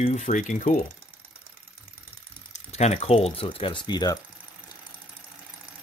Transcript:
Freaking cool. It's kind of cold, so it's got to speed up.